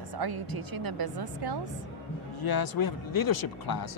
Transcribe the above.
Are you teaching them business skills? Yes, we have leadership class.